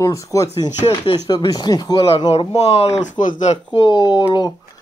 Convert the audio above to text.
Îl scoți încet, ești obișnuit cu ăla normal, îl scoți de acolo.